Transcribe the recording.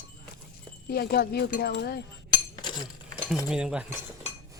เรียกยอดวิวพี่น้องเลย มีหยังบ้าง